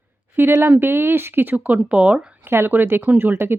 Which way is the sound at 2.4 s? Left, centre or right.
Right.